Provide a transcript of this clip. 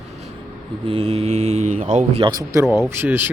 약속대로 9시에.